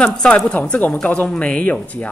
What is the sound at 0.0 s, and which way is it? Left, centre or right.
Speech, centre.